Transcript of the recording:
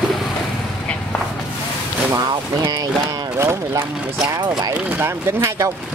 11, 12, 3, 4, 15, 16, 17, 18, 19, 20.